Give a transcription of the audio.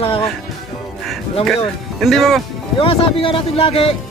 Lang ako. Alam mo yun. Hindi mo. Yung sabi nga natin lagi,